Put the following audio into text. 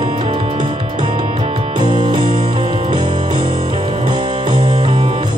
(no speech)